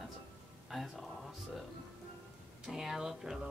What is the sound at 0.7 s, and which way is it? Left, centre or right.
Speech, centre.